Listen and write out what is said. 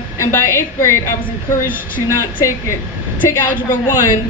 And by 8th grade, I was encouraged to not take Algebra 1.